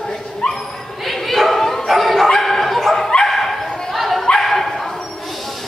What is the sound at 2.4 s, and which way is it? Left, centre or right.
Dog, centre.